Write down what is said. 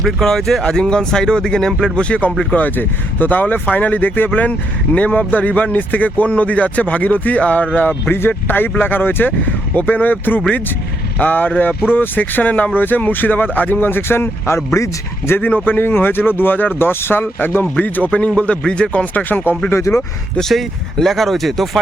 Complete করা হয়েছে। আজিমগঞ্জ সাইডেও ওদিকে নেম প্লেট বসিয়ে কমপ্লিট করা হয়েছে। তো তাহলে ফাইনালি দেখতে পেলেন name of the river, নিচ থেকে কোন নদী যাচ্ছে, ভাগীরথী। আর ব্রিজের টাইপ লেখা রয়েছে open web through bridge. আর পুরো সেকশনের নাম রয়েছে মুর্শিদাবাদ আজিমগঞ্জ সেকশন। আর ব্রিজ যেদিন ওপেনিং হয়েছিল 2010 সাল, একদম ব্রিজ ওপেনিং বলতে ব্রিজের কনস্ট্রাকশন কমপ্লিট হয়েছিল, তো সেই লেখা রয়েছে। তো।